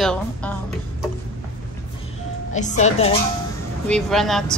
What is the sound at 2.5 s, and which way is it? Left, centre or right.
Speech, centre.